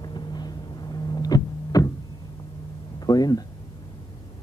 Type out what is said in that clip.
Gå inn.